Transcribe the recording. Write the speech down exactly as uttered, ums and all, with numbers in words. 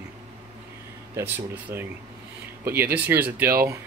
That sort of thing. But yeah, this here is a Dell.